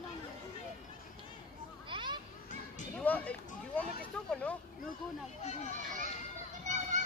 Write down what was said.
You want me to stop or no? No, go now. Go now.